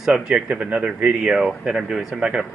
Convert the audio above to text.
Subject of another video that I'm doing, so I'm not going to